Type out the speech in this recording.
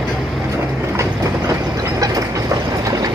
(no speech)